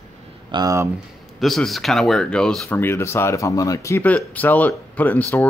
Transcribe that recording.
This is kind of where it goes for me to decide if I'm going to keep it, sell it, put it in storage.